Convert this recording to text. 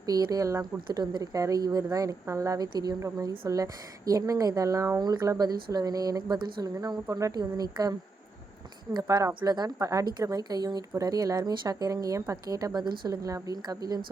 பேர் எல்லாம் கொடுத்துட்டு வந்திருக்காரு, இவர் தான் எனக்கு நல்லாவே தெரியுன்ற மாதிரி சொல்ல, என்னங்க இதெல்லாம், அவங்களுக்கெல்லாம் பதில் சொல்ல வேணாம், எனக்கு பதில் சொல்லுங்கன்னு அவங்க பொண்டாட்டி வந்து நிற்க, இங்கே பாரு அவ்வளோதான் அடிக்கிற மாதிரி கையோங்கிட்டு போகிறாரு. எல்லாருமே ஷாக் இறங்கி, ஏன் கேட்டால் பதில் சொல்லுங்களேன் அப்படின்னு கபிலன்.